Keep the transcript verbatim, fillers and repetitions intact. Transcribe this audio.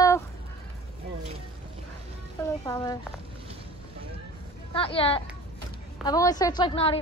Hello. Hello, Father. Not yet. I've only searched like not even.